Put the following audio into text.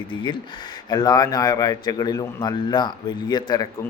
രീതിയിൽ എല്ലാ ഞായറാഴ്ചകളിലും നല്ല വലിയ തിരക്കും.